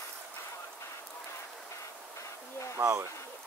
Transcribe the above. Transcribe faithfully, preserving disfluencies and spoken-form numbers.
Mały.